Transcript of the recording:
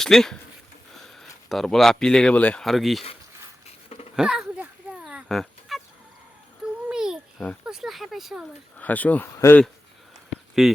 তাৰ পৰা আপি লাগে বোলে আৰু কি? হা। তুমি পচলা খাই পাইছা আমাৰ? খাইছো। সেই। কি?